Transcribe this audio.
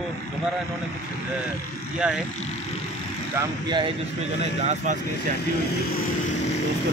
दोबारा इन्होंने कुछ किया है, काम किया है, जिसपे जो है घास वास कहीं से हटी हुई थी तो उसको।